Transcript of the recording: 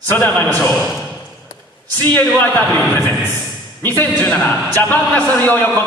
それでは参りましょう。 CLYW presents 2017 Japan National ヨーヨー。